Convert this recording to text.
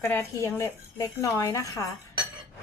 กระเทียมเล็กน้อยนะคะ